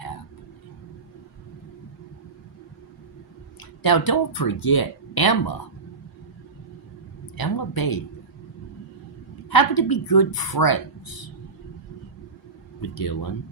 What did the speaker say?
Happening. Now, don't forget, Emma Bateman happened to be good friends with Dylan.